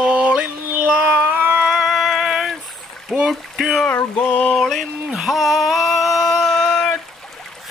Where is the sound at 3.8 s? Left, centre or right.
Left.